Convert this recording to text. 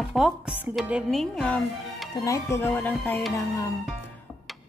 Folks, good evening. Tonight, gagawa lang tayo ng